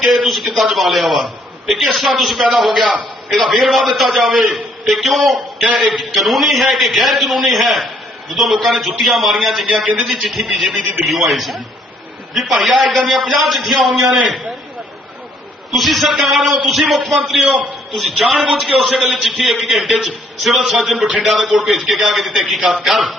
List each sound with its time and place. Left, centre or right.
0.0 s a man's voice: centre
9.6 s a man's voice: right
9.9 s a man's voice: centre
15.7 s a man's voice: centre